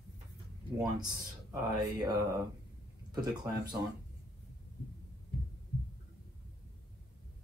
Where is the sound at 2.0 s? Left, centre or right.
Centre.